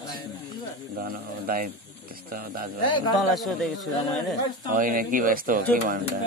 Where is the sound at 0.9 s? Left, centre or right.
Right.